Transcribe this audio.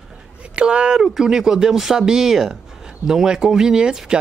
É claro que o Nicodemos sabia. Não é conveniente, porque